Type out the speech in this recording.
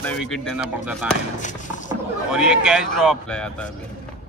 Wicket देना पड़ जाता है और ये कैच ड्रॉप ले जाता है अभी।